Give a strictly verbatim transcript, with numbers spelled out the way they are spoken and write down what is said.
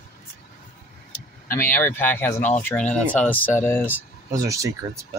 I mean, every pack has an Ultra in it. That's how this set is. Those are secrets, but.